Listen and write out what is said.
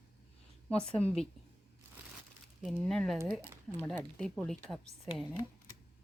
മൊസമ്പി. പിന്നുള്ളത് നമ്മുടെ അടിപൊളി കപ്സയാണ്.